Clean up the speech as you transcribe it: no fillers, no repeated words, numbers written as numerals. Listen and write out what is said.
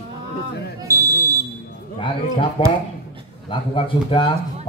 Kali ini Gapong lakukan sudah.